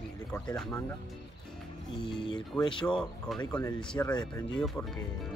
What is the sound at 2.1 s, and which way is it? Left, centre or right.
Speech, centre.